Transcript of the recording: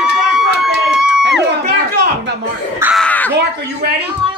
Back up, babe. Hey, back up. What about Mark? Mark, are you ready?